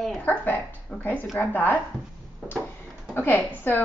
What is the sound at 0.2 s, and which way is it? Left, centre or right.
A woman's voice, left.